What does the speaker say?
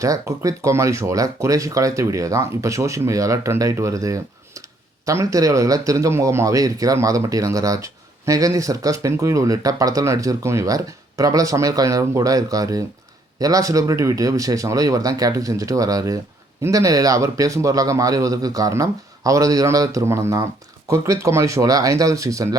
Cook with கோமாளி ஷோவில் Qureshi கலாய்த்த video தான் இப்போ சோஷியல் மீடியாவில் ட்ரெண்ட் ஆகிட்டு வருது. தமிழ் திரையுலகில் தெரிஞ்ச முகமாகவே இருக்கிறார் மாதம்பட்டி ரங்கராஜ். மெகந்தி சர்க்கஸ், பெண்குயில் உள்ளிட்ட படத்தில் நடிச்சிருக்கும் இவர் பிரபல சமையல் கலைஞரும் கூட இருக்கார். எல்லா செலிபிரிட்டி வீட்டு விசேஷங்களும் இவர் தான் கேட்டரிங் செஞ்சுட்டு வராரு. இந்த நிலையில் அவர் பேசும் பொருளாக மாறுவதற்கு காரணம் அவரது இரண்டாவது திருமணம் தான். குக் வித் கோமாளி ஷோவில் ஐந்தாவது சீசனில்.